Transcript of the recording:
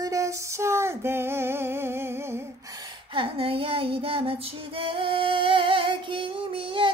列車で華やいだ街で君へ。